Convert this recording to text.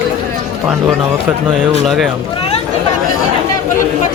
પાંડવોના વખતનો એવું લાગે આમ.